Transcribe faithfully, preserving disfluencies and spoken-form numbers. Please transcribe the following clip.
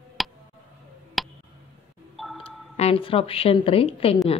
Answer option three, തെങ്ങ്.